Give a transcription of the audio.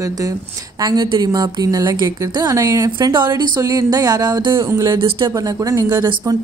Language தெரியுமா அப்படின்னு எல்லாம் கேட்குறது. ஆனால் என் ஃப்ரெண்ட் ஆல்ரெடி சொல்லியிருந்தா யாராவது உங்களை டிஸ்டர்ப் பண்ணால் கூட நீங்கள் ரெஸ்பாண்ட்.